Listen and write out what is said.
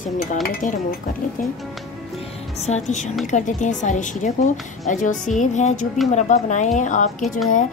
हम निकाल लेते हैं, रिमूव कर लेते हैं। साथ ही शामिल कर देते हैं सारे शीरे को। जो सेब है, जो भी मुरब्बा बनाए हैं आपके जो है।